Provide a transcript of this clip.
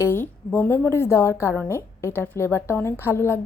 এই বোম্বে মরিচ দেওয়ার কারণে এটার ফ্লেভারটা অনেক ভালো লাগবে।